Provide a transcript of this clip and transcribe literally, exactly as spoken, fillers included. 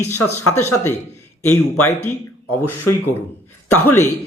চিকিৎসার সাথে সাথে এই উপায়টি অবশ্যই করুন। তাহলে।